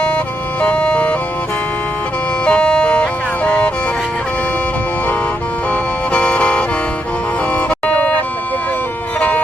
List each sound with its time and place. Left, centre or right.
0.6 s music: centre
2.4 s music: centre
6.1 s music: centre